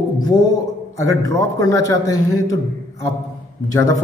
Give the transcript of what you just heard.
वो अगर ड्रॉप करना चाहते हैं तो आप ज़्यादा।